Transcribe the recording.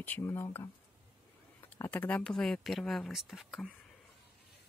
Очень много. А тогда была ее первая выставка.